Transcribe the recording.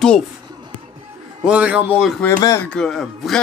Tof. Want ik ga morgen weer werken en vrij.